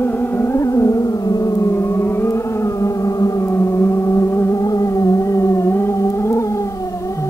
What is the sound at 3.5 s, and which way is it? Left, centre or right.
Music, left.